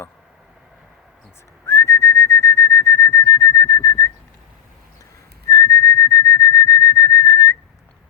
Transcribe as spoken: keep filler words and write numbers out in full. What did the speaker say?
Anzi.